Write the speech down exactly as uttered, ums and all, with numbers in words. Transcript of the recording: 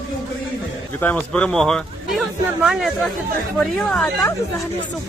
Вітаємо з перемогою. Бігав нормально, я трохи прихворіла, а так взагалі супер.